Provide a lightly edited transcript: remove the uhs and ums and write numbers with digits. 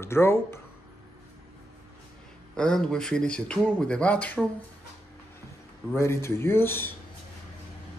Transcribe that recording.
Wardrobe. And we finish the tour with the bathroom ready to use.